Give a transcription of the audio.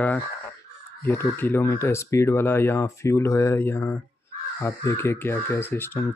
ये तो kilometre speed वाला, यहाँ फ्यूल है, यहाँ आप देखिए क्या क्या सिस्टम।